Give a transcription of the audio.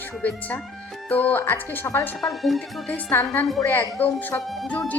শুভেচ্ছা। তো আজকে সকাল সকাল ঘুম থেকে উঠে স্নান ধান করে একদম সব পুজোর।